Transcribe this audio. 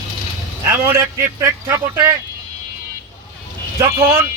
এমন একটি প্রেক্ষাপটে যখন